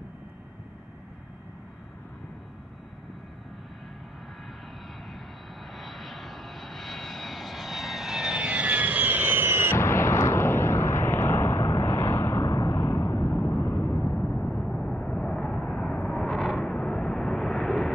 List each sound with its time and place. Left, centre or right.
5.8 s vehicle: centre; by 9.8 s right
9.8 s a sound: left
13.3 s vehicle: left
14.1 s vehicle: centre
16.2 s vehicle: centre